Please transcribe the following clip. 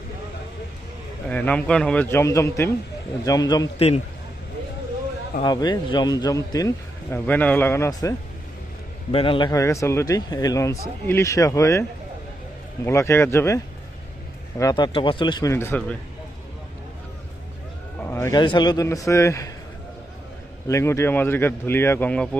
নামকরণ হবে জমজম 3, জমজম 3 হবে, জমজম 3। ব্যানারও লাগানো আছে, ব্যানার লেখা হয়ে গেছে অলরেডি। এই লঞ্চ ইলিশা হয়ে মোলাখিয়াঘাট যাবে, রাত 8টা 45 মিনিটে ছাড়বে। আর গাড়ি চালু হচ্ছে লেঙ্গুটিয়া, মাঝিরঘাট, ধুলিয়া, গঙ্গাপুর।